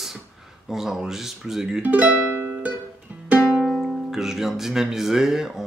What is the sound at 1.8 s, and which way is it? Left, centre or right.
Speech, right.